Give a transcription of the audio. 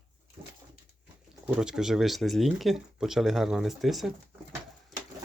Курочки вже вийшли з ліньки, почали гарно нестися.